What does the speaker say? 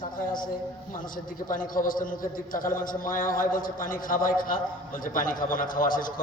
তাকায় আছে মানুষের দিকে, পানি খাওয়া অবস্থায় মুখের দিক তাকালে মানুষের মায়া হয়, বলছে পানি খাবাই খা, বলছে পানি খাবো না, খাওয়া শেষ কর।